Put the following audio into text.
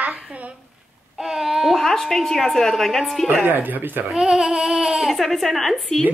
Oh, Haarspänchen hast du da dran, ganz viele. Oh, ja, die habe ich da rein. Elisa, willst du eine anziehen?